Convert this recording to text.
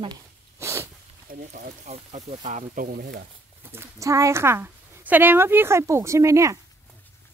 อันนี้ขอเอาตัวตามตรงไหมใช่เหรอ ใช่ค่ะ แสดงว่าพี่เคยปลูกใช่ไหมเนี่ย?